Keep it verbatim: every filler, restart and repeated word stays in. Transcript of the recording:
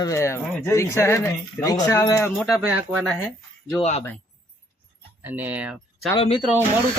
હવે રિક્ષા હે ને, રિક્ષા હવે મોટા ભાઈ હાંકવાના છે. જો આ ભાઈ. અને ચાલો મિત્રો, હું મળું.